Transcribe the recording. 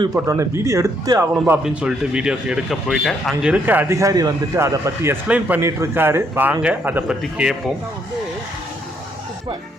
கேள்விப்பட்டோன்னே video எடுத்தே ஆகணும்பா அப்படின்னு சொல்லிட்டு வீடியோ எடுக்க போயிட்டேன். அங்கே இருக்க அதிகாரி வந்துட்டு அதை பற்றி எக்ஸ்பிளைன் பண்ணிட்டு இருக்காரு. வாங்க அதை பற்றி கேட்போம். வந்து குப்பை.